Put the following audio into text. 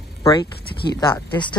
Brake to keep that distance.